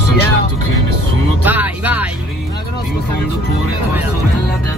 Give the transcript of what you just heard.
Sono certo che nessuno Vai, vai. In fondo pure tua sorella.